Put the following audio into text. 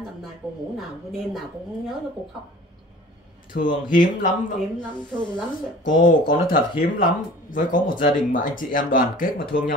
Năm nay cô ngủ nào, cô đêm nào cô cũng nhớ nó, cô khóc. Thương hiếm lắm. Hiếm lắm, thương lắm. Cô, con nói thật hiếm lắm với có một gia đình mà anh chị em đoàn kết mà thương nhau.